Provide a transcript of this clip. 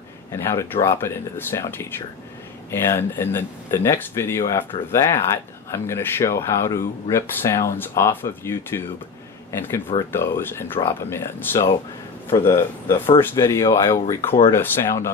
and how to drop it into the SoundTeacher. And in the next video after that, I'm going to show how to rip sounds off of YouTube and convert those and drop them in. So for the first video, I will record a sound